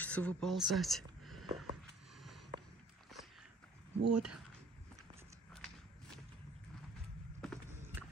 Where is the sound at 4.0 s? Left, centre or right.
Right.